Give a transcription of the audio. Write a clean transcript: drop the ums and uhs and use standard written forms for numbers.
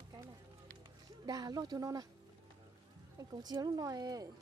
Cái này. Đà lo cho nó nè. Anh cũng chia lúc này.